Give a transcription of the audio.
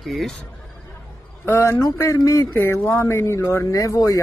Închiși, nu permite oamenilor nevoiași.